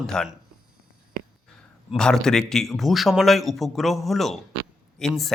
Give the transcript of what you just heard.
সন্ধান। ভারতের একটি ভূসমলয় উপগ্রহ হল ইনস্যাট।